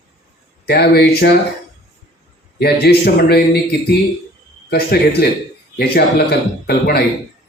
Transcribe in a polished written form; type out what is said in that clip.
त्यावेळच्या या ज्येष्ठ मंडळींनी किती कष्ट घेतलेत याची आपल्याला कल्पना येईल.